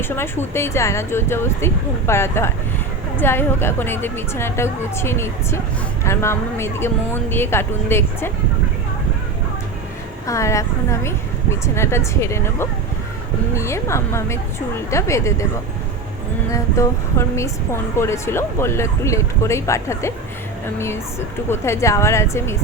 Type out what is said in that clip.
সময় শুতেই চায় না, জোর জবরদস্তি ঘুম পাড়াতে হয়। যাই হোক, এখন এই যে বিছানাটা গুছিয়ে নিচ্ছি, আর মাম্মা এদিকে মন দিয়ে কার্টুন দেখছে। আর এখন আমি বিছানাটা ঝেড়ে নেব, নিয়ে মাম্মামের চুলটা বেঁধে দেবো। তো ওর মিস ফোন করেছিল, বললো একটু লেট করেই পাঠাতে, মিস একটু কোথায় যাওয়ার আছে মিস।